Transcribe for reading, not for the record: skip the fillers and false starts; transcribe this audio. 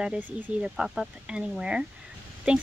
That is easy to pop up anywhere. Thanks.